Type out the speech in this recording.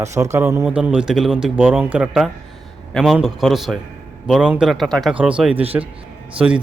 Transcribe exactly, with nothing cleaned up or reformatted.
সরকার অনুমোদন লইতে গেলে কিন্তু বড় অঙ্কের একটা অ্যামাউন্ট খরচ হয়, বড় অঙ্কের একটা টাকা খরচ হয় এই দেশের সৌদি।